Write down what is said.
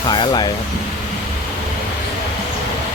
ขายอะไรครับ